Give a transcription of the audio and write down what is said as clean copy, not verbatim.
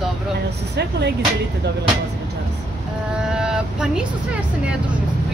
Dobro. A jel su sve kolege iz Elite dobile poziv večeras? Pa nisu sve jer se ne družim.